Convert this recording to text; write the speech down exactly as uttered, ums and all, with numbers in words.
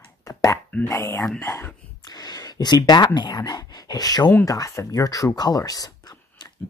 The Batman. You see, Batman has shown Gotham your true colors.